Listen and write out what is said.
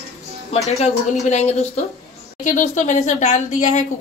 मटर का घुगनी बनाएंगे दोस्तों। देखिए दोस्तों, मैंने सब डाल दिया है।